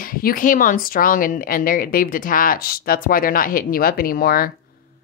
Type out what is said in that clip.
You came on strong and they've detached. That's why they're not hitting you up anymore.